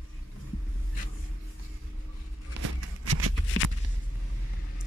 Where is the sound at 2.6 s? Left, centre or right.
Right.